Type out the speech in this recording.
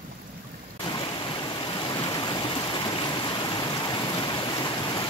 (no speech)